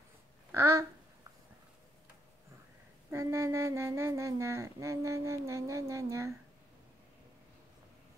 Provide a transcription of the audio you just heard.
아. 나나나나나나나 나나나나나나나.